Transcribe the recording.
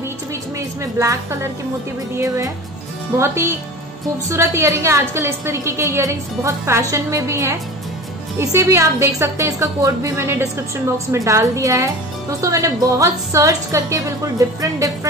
बीच बीच में इसमें black colour के मोती भी दिए हुए हैं। बहुत ही खूबसूरत इयररिंग है। आजकल इस तरीके के इयररिंग्स बहुत फैशन में भी हैं। इसे भी आप देख सकते हैं, इसका कोड भी मैंने डिस्क्रिप्शन बॉक्स में डाल दिया है। दोस्तों मैंने बहुत सर्च करके बिल्कुल डिफरेंट डिफरेंट